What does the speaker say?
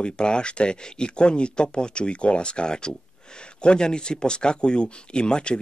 Prašte i konji topoću i kola skaču. Konjanici poskakuju i mačevi.